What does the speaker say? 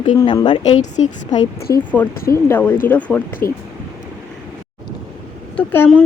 Booking number 8653430043। তো কেমন?